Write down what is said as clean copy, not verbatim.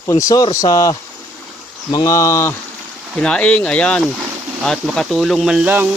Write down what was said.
Sponsor sa mga hinaing, ayan, at makatulong man lang.